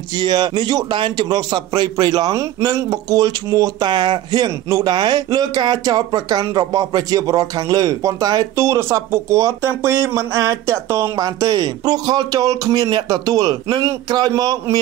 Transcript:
ជានាយកដែនជម្រកសត្វព្រៃព្រៃឡង់ និងបុគ្គលឈ្មោះតាហៀងនោះដែរ លើការចោទប្រកាន់របស់ប្រជាពលរដ្ឋខាងលើ ប៉ុន្តែទូរស័ព្ទពួកគាត់ទាំងពីរមិនអាចតាក់ទងបានទេ ព្រោះខលចូលគ្មានអ្នកទទួល និងក្រោយមក។